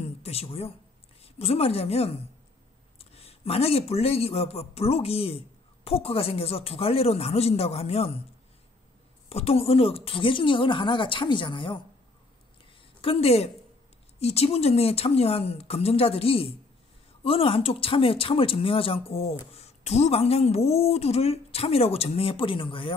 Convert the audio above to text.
뜻이고요. 무슨 말이냐면 만약에 블록이 포크가 생겨서 두 갈래로 나눠진다고 하면 보통 어느 두 개 중에 어느 하나가 참이잖아요. 그런데 이 지분증명에 참여한 검증자들이 어느 한쪽 참에 참을 증명하지 않고 두 방향 모두를 참이라고 증명해 버리는 거예요.